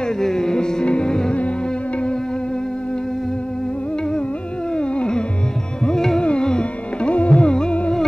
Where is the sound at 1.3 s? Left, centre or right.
Left.